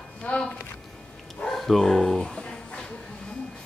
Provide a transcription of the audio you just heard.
No. So.